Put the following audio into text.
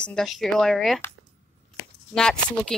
Industrial area. Not looking.